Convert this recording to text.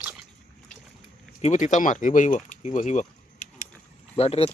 ही बघ, तिथं मार. ही बघ, ही बघ, ही बघ, ही बघ. बॅटरी.